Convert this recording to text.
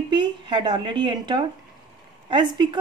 Had already entered. As